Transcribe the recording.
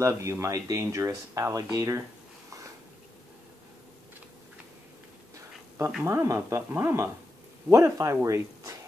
Love you, my dangerous alligator. But mama, what if I were a